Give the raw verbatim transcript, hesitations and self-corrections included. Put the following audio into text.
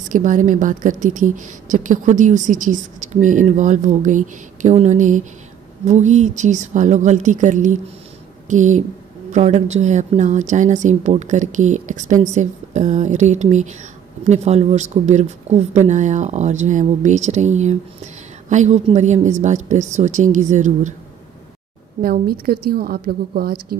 के बारे में बात करती थी, जबकि ख़ुद ही उसी चीज़ में इन्वॉल्व हो गई कि उन्होंने वही चीज़ फॉलो गलती कर ली कि प्रोडक्ट जो है अपना चाइना से इंपोर्ट करके एक्सपेंसिव रेट में अपने फॉलोअर्स को बेवकूफ़ बनाया और जो है वो बेच रही हैं। I hope Maryam इस बात पर सोचेंगी ज़रूर। मैं उम्मीद करती हूँ आप लोगों को आज की।